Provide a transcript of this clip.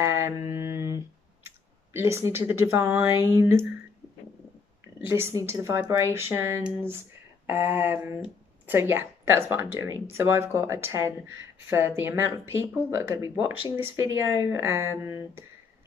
Listening to the divine, listening to the vibrations. So yeah, that's what I'm doing. So I've got a 10 for the amount of people that are going to be watching this video.